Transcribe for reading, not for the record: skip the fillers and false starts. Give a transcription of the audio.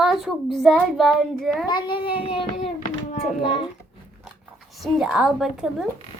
Çok güzel bence. Ben de deneyebilirim valla. Tamam. Şimdi al bakalım.